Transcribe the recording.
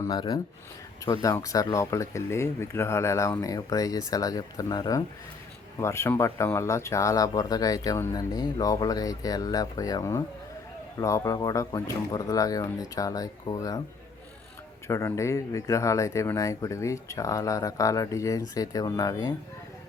ఉన్నారు. చూద్దాం ఒకసారి లోపలికి వెళ్ళి విగ్రహాలు ఎలా ఉన్నాయో, ప్రైజెస్ ఎలా చెప్తున్నారు. వర్షం పట్టడం వల్ల చాలా బురదగా అయితే ఉందండి. లోపలికి అయితే వెళ్ళలేకపోయాము. లోపల కూడా కొంచెం బురదలాగే ఉంది చాలా ఎక్కువగా. చూడండి, విగ్రహాలు అయితే వినాయకుడివి చాలా రకాల డిజైన్స్ అయితే ఉన్నవి.